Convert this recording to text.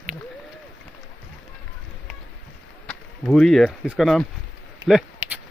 भूरी है इसका नाम। ले।